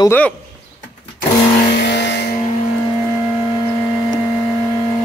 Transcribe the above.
Up.